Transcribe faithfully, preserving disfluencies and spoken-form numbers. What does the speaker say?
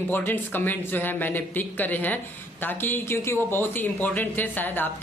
Important comment जो है मैंने पिक करे हैं, ताकि क्योंकि वो बहुत ही इम्पोर्टेंट थे, शायद आप।